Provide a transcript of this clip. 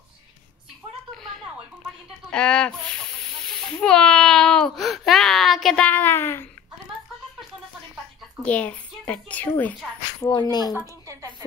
Si fuera tu hermana o algún pariente tuyo, de acuerdo, pero no es Wow! Ah, ¿qué tal? Además, ¿cuántas personas son empáticas contigo? ¿Quién se Yes, but sienta a two is escucharte? ¿Quién de full name. verdad intenta